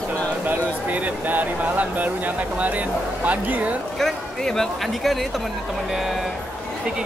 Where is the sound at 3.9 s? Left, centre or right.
Centre.